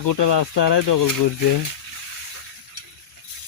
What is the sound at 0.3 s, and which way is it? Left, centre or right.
Speech, left.